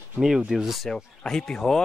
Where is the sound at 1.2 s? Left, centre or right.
Centre.